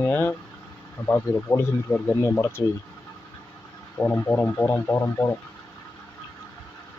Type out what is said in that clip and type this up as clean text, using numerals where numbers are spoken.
நான் பார்த்துக்கிறேன். போலீஸ் வந்துருக்காரு, கன்று மறைச்சி வை. போகிறோம் போகிறோம் போகிறோம் போகிறோம் போகிறோம்.